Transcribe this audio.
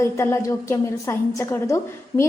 ఇతరుల జోక్యం మీరు సహించకూడదు. మీరు.